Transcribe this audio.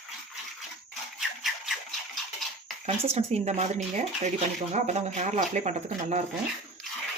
Consistency இந்த மாதிரி நீங்கள் ரெடி பண்ணிக்கோங்க. அப்போ தான் உங்கள் ஹேரில் அப்ளை பண்ணுறதுக்கு நல்லாயிருக்கும்.